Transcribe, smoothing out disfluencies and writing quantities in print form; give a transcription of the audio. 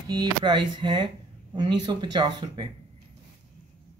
की प्राइस है 1950 रुपये।